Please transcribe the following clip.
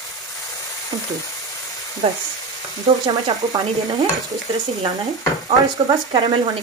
Okay, बस 2 चम्मच आपको पानी देना है, इसको इस तरह से हिलाना है और इसको बस कैरेमल होने।